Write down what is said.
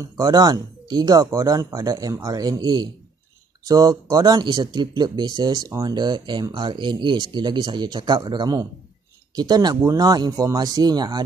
Kodon, tiga kodon pada mRNA. So, codon is a triplet bases on the mRNA. Sekali lagi saya cakap kepada kamu. Kita nak guna informasi yang ada.